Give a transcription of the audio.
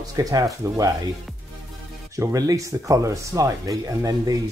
Let's get out of the way. You'll release the collar slightly and then these